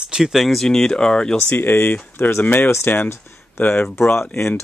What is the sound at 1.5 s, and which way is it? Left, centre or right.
Speech, left.